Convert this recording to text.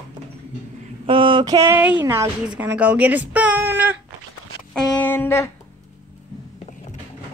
Okay, now he's gonna go get a spoon. And.